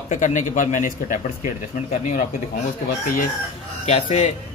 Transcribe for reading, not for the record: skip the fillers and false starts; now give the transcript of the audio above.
करने के बाद मैंने इसके टैपर्स की एडजस्टमेंट करनी है और आपको दिखाऊंगा उसके बाद कि ये कैसे।